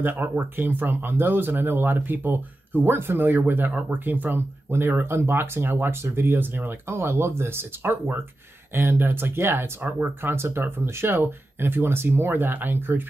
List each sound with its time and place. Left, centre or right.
0.0 s speech: right